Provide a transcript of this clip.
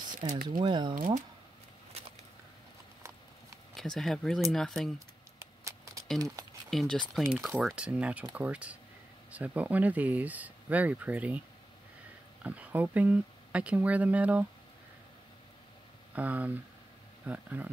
As well, because I have really nothing in just plain quartz and natural quartz. So I bought one of these. Very pretty. I'm hoping I can wear the metal. But I don't